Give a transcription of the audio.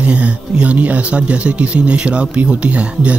हैं, यानी ऐसा जैसे किसी ने शराब पी होती है।